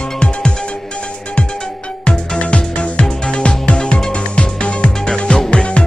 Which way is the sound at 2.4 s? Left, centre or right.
Left.